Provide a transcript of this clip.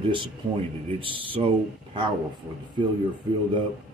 Disappointed. It's so powerful to fill your field up.